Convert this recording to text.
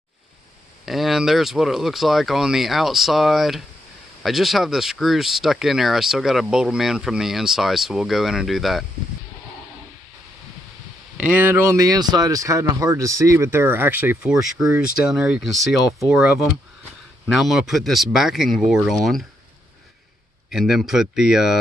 And there's what it looks like on the outside. I just have the screws stuck in there. I still got to bolt them in from the inside, so we'll go in and do that. And on the inside, it's kind of hard to see, but there are actually 4 screws down there. You can see all 4 of them. Now I'm going to put this backing board on and then put the